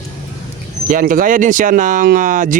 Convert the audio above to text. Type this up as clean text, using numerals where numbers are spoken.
Yan, kagaya din siya ng